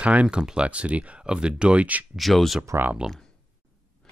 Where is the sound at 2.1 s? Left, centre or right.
Centre.